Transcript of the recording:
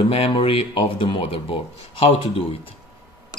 Memory of the motherboard. How to do it?